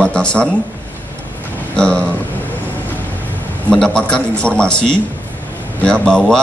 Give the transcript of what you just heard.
Batasan mendapatkan informasi ya bahwa.